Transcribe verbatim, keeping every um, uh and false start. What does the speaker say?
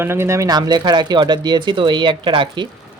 জন্য কিন্তু আমি নাম লেখা রাখি অর্ডার দিয়েছি, তো এই একটা রাখি।